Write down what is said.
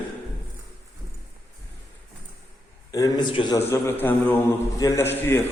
Evimiz gözəl zövqlə təmir olunub. Yerləşdiyi yer.